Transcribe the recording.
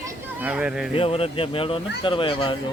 હવે રેડી. 2 વર્ષ જે મેળો નથી કરવા એવા.